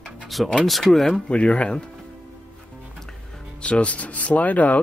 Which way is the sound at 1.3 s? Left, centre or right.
Left.